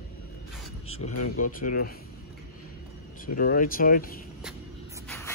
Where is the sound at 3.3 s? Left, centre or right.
Left.